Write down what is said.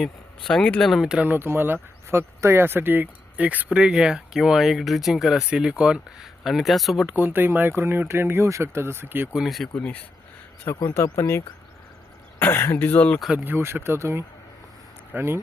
सांगितलं ना मित्रांनो तुम्हाला, फक्त यासाठी एक एक स्प्रे घ्या किंवा एक ड्रिचिंग करा सिलिकॉन आणि त्यासोबत कोणतंही मायक्रोन्युट्रिएंट घेऊ शकता, जसं की 19-19 असा कोणता पण एक डिझॉल्व खत घेऊ शकता तुम्ही आणि.